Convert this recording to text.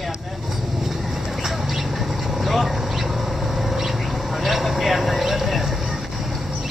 เนาะ อันนี้สแกนเลยเนี่ย.